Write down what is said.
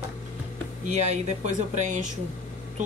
E aí depois eu preencho.